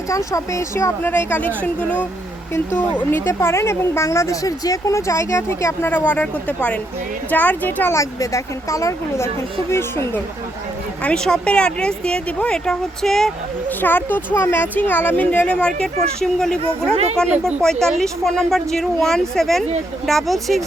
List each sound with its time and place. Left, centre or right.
0.1 s a woman's voice: left
5.9 s speech: centre
7.9 s a woman's voice: left
11.0 s speech: centre
13.7 s speech: left; by 20.6 s centre